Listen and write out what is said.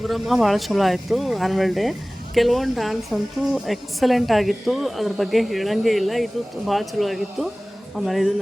ಪ್ರೋಗ್ರಾಮ ಭಾಳ ಚಲೋ ಆಯಿತು ಆ್ಯನ್ಯುವಲ್ ಡೇ. ಕೆಲವೊಂದು ಡ್ಯಾನ್ಸ್ ಅಂತೂ ಎಕ್ಸಲೆಂಟ್ ಆಗಿತ್ತು, ಅದ್ರ ಬಗ್ಗೆ ಹೇಳೋಂಗೆ ಇಲ್ಲ. ಇದು ಭಾಳ ಚಲೋ ಆಗಿತ್ತು. ಆಮೇಲೆ ಇದು.